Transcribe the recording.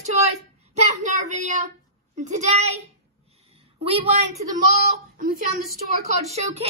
Toys, back in our video. And today, we went to the mall and we found the store called Showcase.